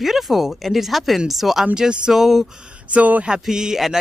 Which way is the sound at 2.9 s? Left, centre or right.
Right.